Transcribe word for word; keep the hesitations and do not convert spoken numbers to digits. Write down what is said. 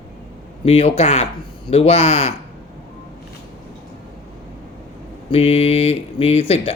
มีโอกาสหรือว่า มีมีสิทธิ์อะ